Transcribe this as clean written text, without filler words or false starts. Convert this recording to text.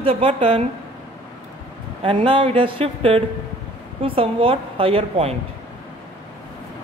The button, and now it has shifted to somewhat higher point.